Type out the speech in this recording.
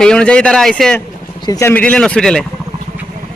সেই অনুযায়ী তারা আইসে শিলচর মিডিল্যান্ড হসপিটালে।